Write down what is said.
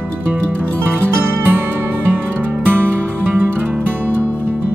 (no speech)